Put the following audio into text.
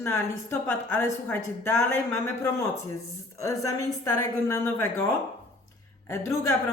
Na listopad, ale słuchajcie, dalej mamy promocję. Zamień starego na nowego. Druga promocja.